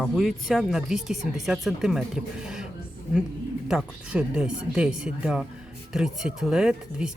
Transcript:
Витягуються на 270 сантиметрів. Так, що десь 10, да, 30 лет, 200.